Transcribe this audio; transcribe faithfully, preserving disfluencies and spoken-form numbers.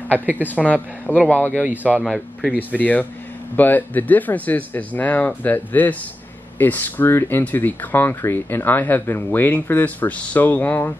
I picked this one up a little while ago. You saw it in my previous video, but the difference is, is now that this is screwed into the concrete, and I have been waiting for this for so long.